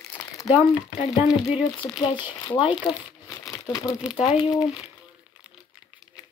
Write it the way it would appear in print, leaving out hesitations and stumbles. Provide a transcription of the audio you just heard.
Дам, когда наберется 5 лайков, то пропитаю.